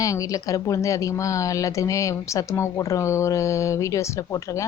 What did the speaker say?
எங்கள் வீட்டில் கருப்பு உளுந்து அதிகமாக எல்லாத்துக்குமே சத்து மாவு போடுற ஒரு வீடியோஸில் போட்டிருக்கேன்.